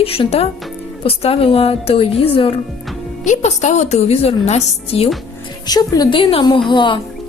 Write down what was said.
Та поставила телевізор на стіл, щоб людина могла.